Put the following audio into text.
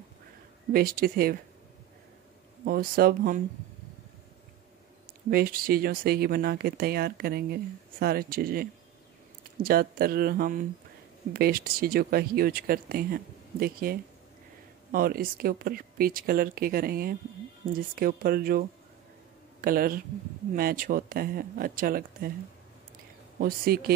Waste थे वो सब हम वेस्ट चीज़ों से ही बना के तैयार करेंगे। सारी चीज़ें ज़्यादातर हम वेस्ट चीज़ों का ही यूज करते हैं। देखिए, और इसके ऊपर पीच कलर के करेंगे, जिसके ऊपर जो कलर मैच होता है, अच्छा लगता है, उसी के।